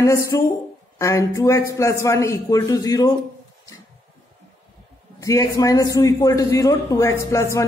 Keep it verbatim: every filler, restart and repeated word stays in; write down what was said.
Minus two and two x plus one equal to zero, three x minus two equal to zero, two x plus one.